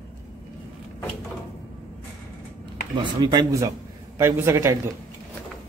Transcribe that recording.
बस अभी pipe घुसाओ, pipe घुसा के टाइट दो।